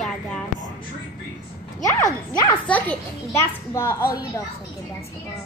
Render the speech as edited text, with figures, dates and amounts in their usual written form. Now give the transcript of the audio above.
Guys. Y'all suck at basketball. Oh, you don't suck at basketball.